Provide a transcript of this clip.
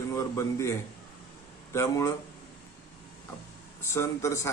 वर बंदी आहे, त्यामुळं सण तर.